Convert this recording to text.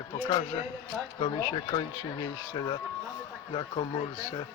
Pokażę, bo mi się kończy miejsce na komórce.